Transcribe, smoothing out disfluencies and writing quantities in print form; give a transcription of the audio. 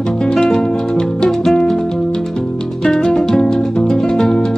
(no speech)